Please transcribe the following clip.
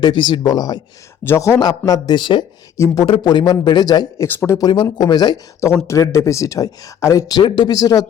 Deficit বলা হয়। যখন আপনার দেশে ইম্পোর্টের পরিমাণ বেড়ে যায়, এক্সপোর্টের পরিমাণ কমে যায়, তখন ট্রেড ডেফিসিট হয়। আর এই ট্রেড ডেফিসিট।